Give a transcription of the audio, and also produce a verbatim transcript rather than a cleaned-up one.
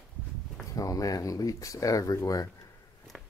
Oh man, leaks everywhere.